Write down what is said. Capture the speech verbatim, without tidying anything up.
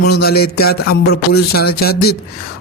मिळून आले. त्यात अंबड पोलीस ठाण्याच्या हद्दीत.